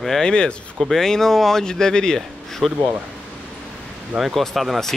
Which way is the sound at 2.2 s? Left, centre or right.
Centre.